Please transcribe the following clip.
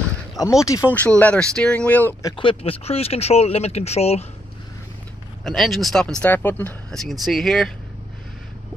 A multifunctional leather steering wheel equipped with cruise control, limit control, an engine stop and start button, as you can see here.